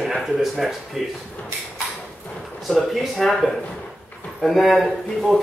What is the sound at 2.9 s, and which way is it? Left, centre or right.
Speech, centre.